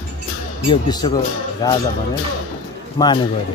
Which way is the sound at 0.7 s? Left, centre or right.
Centre.